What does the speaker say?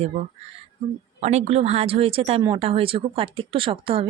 দেবো। অনেকগুলো ভাঁজ হয়েছে, তাই মোটা হয়েছে খুব, কাটতে একটু শক্ত হবে।